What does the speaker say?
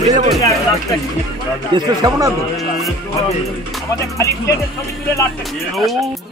Case খাবো না তো? আমাদের খালি প্লেটের ছবি তুলে লাগছে।